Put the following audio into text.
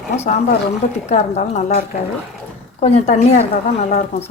சாம்பார் ரொம்ப திக்காக இருந்தாலும் நல்லா இருக்காது, கொஞ்சம் தண்ணியாக இருந்தால் தான் நல்லாயிருக்கும்.